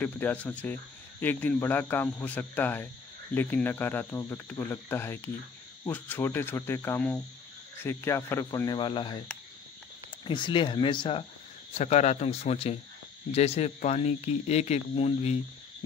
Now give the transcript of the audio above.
प्रयासों से एक दिन बड़ा काम हो सकता है, लेकिन नकारात्मक व्यक्ति को लगता है कि उस छोटे छोटे कामों से क्या फ़र्क पड़ने वाला है। इसलिए हमेशा सकारात्मक सोचें। जैसे पानी की एक एक बूंद भी।